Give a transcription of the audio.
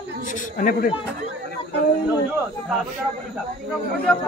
आणि कुठे?